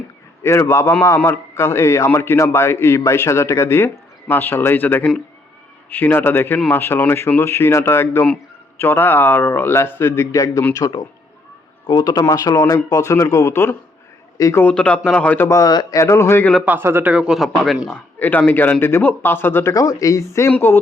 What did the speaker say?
এর বাবা মা আমার কিনা এই 22,000 টাকা দিয়ে। মাশাআল্লাহ, এই যে দেখেন সিনাটা দেখেন, মাশাআল্লাহ অনেক সুন্দর। সিনাটা একদম চড়া আর ল্যাসের দিক দিয়ে একদম ছোট। কবুতরটা মাশাআল্লাহ অনেক পছন্দের কবুতর। এই কবুতরটা আপনারা হয়তো বা অ্যাডাল্ট হয়ে গেলে 5,000 টাকা কোথাও পাবেন না, এটা আমি গ্যারান্টি দেবো। 5,000 টাকাও এই সেম কবুতর।